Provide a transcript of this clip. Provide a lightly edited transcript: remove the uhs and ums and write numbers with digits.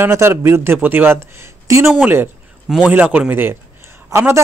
নেতার বিরুদ্ধে প্রতিবাদ তৃণমূলের মহিলা কর্মীদের। আমরা।